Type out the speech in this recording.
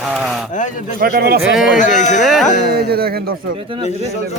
এই যে আইছে রে। এই যে দেখেন দর্শক।